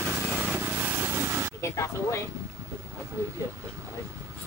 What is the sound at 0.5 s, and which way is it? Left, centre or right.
Vehicle, right.